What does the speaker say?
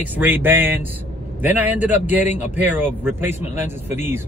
Ray-Bans. Then I ended up getting a pair of replacement lenses for these.